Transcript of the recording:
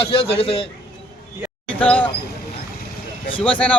इथं शिवसेना.